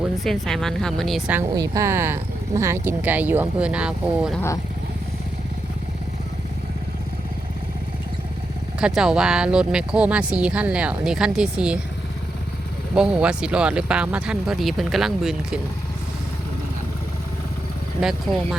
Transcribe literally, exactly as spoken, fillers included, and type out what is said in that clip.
วุ้นเส้นสายมันค่ะมื้อนี้สร้างอุ่ยผ้ามาหากินไก่อยู่อำเภอนาโพนะคะ เขาเจ้าว่ารถแมคโครมาสี่คันแล้ว นี่คันที่สี่ บ่ฮู้ว่าสิรอดหรือเปล่ามาทันพอดีเพิ่นกำลังบืนขึ้น แมคโครมา